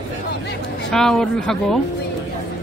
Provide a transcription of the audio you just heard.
샤워를 하고.